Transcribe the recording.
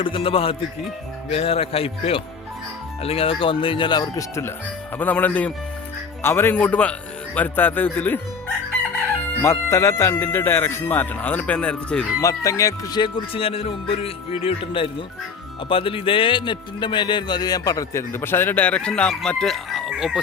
എടുക്കുന്ന ഭാഗത്തേക്ക് വേറെ കയ്പയോ അല്ലെങ്കിൽ അതൊക്കെ വന്നു കഴിഞ്ഞാൽ അവർക്ക് ഇഷ്ടമില്ല. അപ്പോൾ നമ്മളെന്ത് ചെയ്യും, അവരെ ഇങ്ങോട്ട് വരുത്താത്ത വിധത്തിൽ മത്തല തണ്ടിന്റെ ഡയറക്ഷൻ മാറ്റണം. അതാണ് ഇപ്പോൾ ഞാൻ നേരത്തെ ചെയ്തത്. മത്തങ്ങ കൃഷിയെക്കുറിച്ച് ഞാനിതിന് മുമ്പൊരു വീഡിയോ ഇട്ടിട്ടുണ്ടായിരുന്നു. അപ്പോൾ അതിൽ ഇതേ നെറ്റിന്റെ മേലെയായിരുന്നു അത് ഞാൻ പടർത്തിയിരുന്നത്. പക്ഷേ അതിന്റെ ഡയറക്ഷൻ മറ്റ് ഓപ്പോസിറ്റ്.